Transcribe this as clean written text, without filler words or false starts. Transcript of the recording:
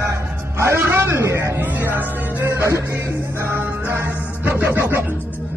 Are you ready? Come, come, come, come.